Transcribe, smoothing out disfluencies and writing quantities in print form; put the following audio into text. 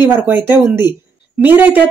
వరకు అయితే ఉంది. మీరైతే